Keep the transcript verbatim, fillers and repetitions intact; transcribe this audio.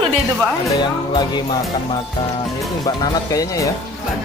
Ada yang lagi makan-makan. Itu Mbak Nanat kayaknya ya.